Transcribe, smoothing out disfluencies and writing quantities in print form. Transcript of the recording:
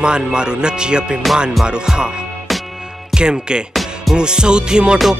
માન મારું નથી અભિમાન મારું, હા, કેમ કે હું સૌથી મોટો.